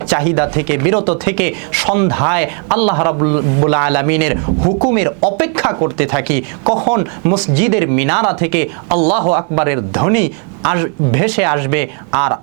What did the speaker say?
চাহিদা থেকে বিরত থেকে সন্ধ্যায় আল্লাহ রাব্বুল আলামিনের হুকুমের অপেক্ষা করতে থাকি, কখন মসজিদের মিনারা থেকে আল্লাহ আকবারের ধ্বনি ভেসে আসবে আর।